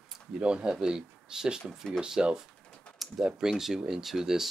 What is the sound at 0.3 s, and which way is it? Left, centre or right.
Speech, centre.